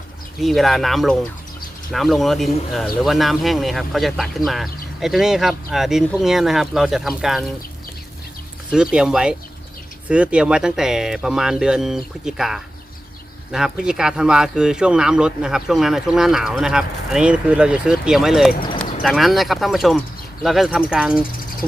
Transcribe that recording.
ที่เวลาน้ำลง น้ำลงแล้วดินหรือว่าน้ำแห้งเนี่ยครับเขาจะตักขึ้นมาไอ้ตัวนี้ครับดินพวกนี้นะครับ เราจะทำการ ซื้อเตรียมไว้ ซื้อเตรียมไว้ตั้งแต่ประมาณเดือนพฤศจิกา นะครับพฤศจิกาธันวาคือช่วงน้ำลดนะครับ ช่วงนั้นนะช่วงหน้าหนาวนะครับ อันนี้คือเราจะซื้อเตรียมไว้เลย จากนั้นนะครับท่านผู้ชมเราก็จะทำการ